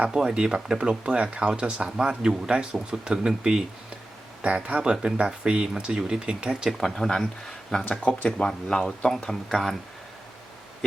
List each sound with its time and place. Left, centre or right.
0.0 s speech: centre
6.8 s speech: centre
7.9 s speech: left
8.4 s speech: centre